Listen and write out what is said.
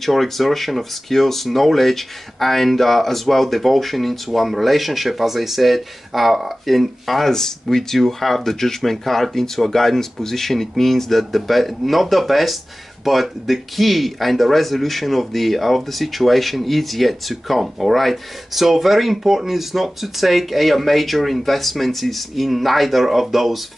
Your exertion of skills, knowledge, and as well devotion into one relationship. As I said, as we do have the Judgment card into a guidance position, it means that not the best, but the key and the resolution of the situation is yet to come. All right, so very important is not to take a major investment is in neither of those.